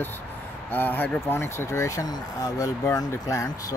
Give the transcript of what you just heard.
This hydroponic situation will burn the plant. So.